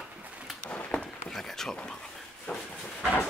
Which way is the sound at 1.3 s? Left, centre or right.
Centre.